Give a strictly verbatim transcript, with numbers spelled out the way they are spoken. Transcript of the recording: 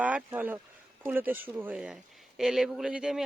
ফল ফুল হতে শুরু হয়ে যায়। এই লেবুগুলো যদি আমি।